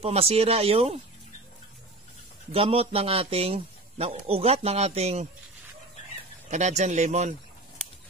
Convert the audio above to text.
Po masira yung gamot ng ating, ng ugat ng ating Canadian lemon.